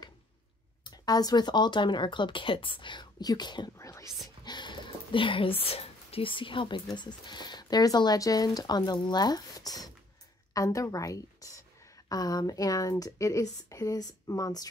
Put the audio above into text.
As with all Diamond Art Club kits, you can't really see. There is, do you see how big this is? There's a legend on the left and the right. And it is monstrous.